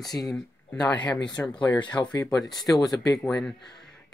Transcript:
See not having certain players healthy, but it still was a big win.